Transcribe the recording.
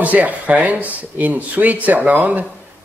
Their friends in Switzerland.